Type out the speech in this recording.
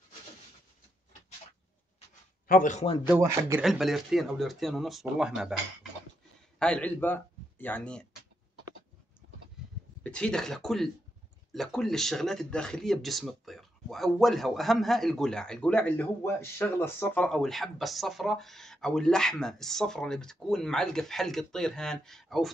هذا اخوان الدواء حق العلبة ليرتين أو ليرتين ونص، والله ما بعرف بالضبط. هاي العلبة يعني بتفيدك لكل الشغلات الداخلية بجسم الطير، واولها وأهمها القلاع. القلاع اللي هو الشغلة الصفراء أو الحبة الصفراء أو اللحمة الصفراء اللي بتكون معلقه في حلق الطير هان أو في.